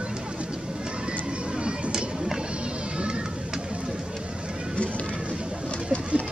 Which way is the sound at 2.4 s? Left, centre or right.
Right.